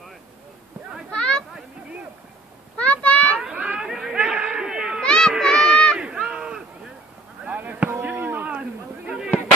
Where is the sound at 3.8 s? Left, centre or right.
Centre.